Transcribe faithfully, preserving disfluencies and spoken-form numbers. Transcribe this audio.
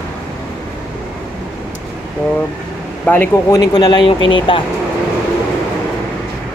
So, bali kukunin ko na lang yung kinita.